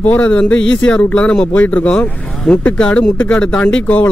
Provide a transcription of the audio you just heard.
போகிறது வந்து ஈஸியாக ரூட்டில் தான் நம்ம போயிட்டுருக்கோம். முட்டுக்காடு தாண்டி கோவளம்.